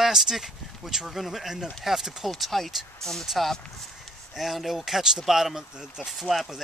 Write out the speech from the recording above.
Elastic, which we're going to end up have to pull tight on the top, and it will catch the bottom of the flap of